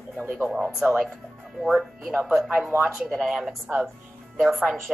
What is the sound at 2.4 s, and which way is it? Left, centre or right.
A woman's voice, centre.